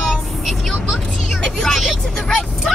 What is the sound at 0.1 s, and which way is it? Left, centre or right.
Vehicle, centre.